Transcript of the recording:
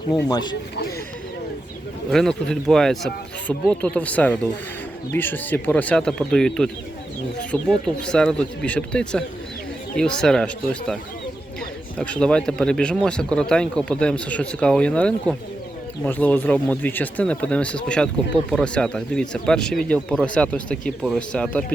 Тлумач. Ринок тут відбувається в суботу та в середу. В більшості поросята продають тут в суботу, в середу більше птиця і все решту. Ось так. Так що давайте перебіжимося коротенько, подивимося, що цікаво є на ринку. Можливо, зробимо дві частини, подивимося спочатку по поросятах. Дивіться, перший відділ поросят, ось такі поросята.